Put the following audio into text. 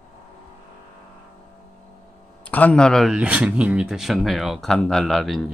갓날라리님이 되셨네요. 갓날라리님.